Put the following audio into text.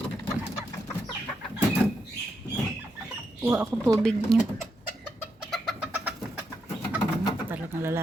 Kuha ako tubig niyo. Talagang lalaki.